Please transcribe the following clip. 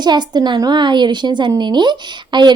చేస్తున్నాను ఆ ఎడిషన్స్ అన్నీని. ఆ.